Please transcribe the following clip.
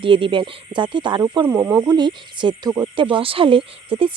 দিয়ে দিবেন, যাতে তার উপর মোমোগুলি সেদ্ধ করতে বসালে যাতে।